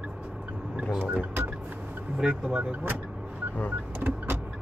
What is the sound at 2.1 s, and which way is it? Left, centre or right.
Vehicle, centre.